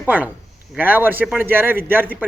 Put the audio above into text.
પણ ગયા વર્ષે પણ જ્યારે વિદ્યાર્થી